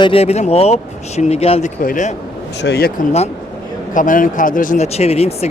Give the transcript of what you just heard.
Söyleyebilirim. Hop. Şimdi geldik böyle. Şöyle yakından kameranın kadrajını da çevireyim size.